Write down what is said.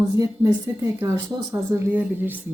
Yetmezse tekrar sos hazırlayabilirsiniz.